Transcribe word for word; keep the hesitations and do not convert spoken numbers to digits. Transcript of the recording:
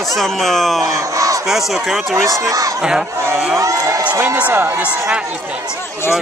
Some uh, special characteristic. Yeah. Uh, Explain this uh this hat you picked. Is this